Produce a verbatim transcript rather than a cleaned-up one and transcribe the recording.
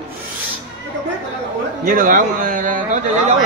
Như được không? Có cho dấu.